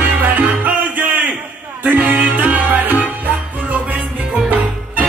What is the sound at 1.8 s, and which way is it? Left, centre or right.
Music, right.